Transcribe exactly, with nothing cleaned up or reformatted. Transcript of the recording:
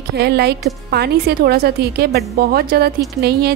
है, लाइक पानी से थोड़ा सा थिक है, बट बहुत ज़्यादा थिक नहीं है।